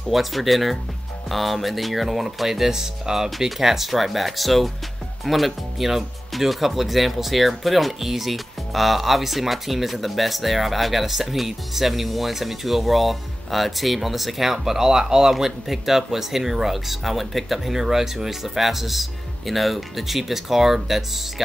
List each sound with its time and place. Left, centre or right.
0.1 s speech: centre
2.7 s speech: centre
3.3 s speech: centre
15.3 s speech: centre